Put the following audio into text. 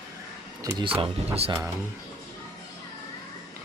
GT 2 GT 3